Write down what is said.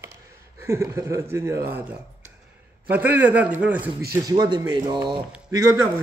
La genialata. Fa 30 danni, però ne subisce 50 in meno. Ricordiamo che